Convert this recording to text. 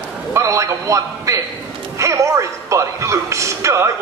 I don't like him one bit. Him or his buddy, Luke Skywalker.